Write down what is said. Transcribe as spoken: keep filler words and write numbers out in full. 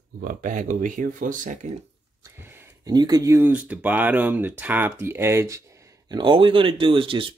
Move our bag over here for a second. And you could use the bottom, the top, the edge. And all we're gonna do is just